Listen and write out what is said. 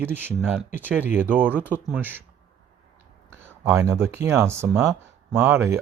Girişinden içeriye doğru tutmuş. Aynadaki yansıma mağarayı.